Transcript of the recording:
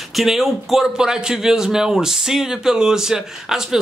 Que nenhum corporativismo é um ursinho de pelúcia, as pessoas